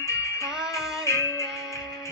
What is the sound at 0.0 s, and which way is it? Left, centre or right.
Music, left.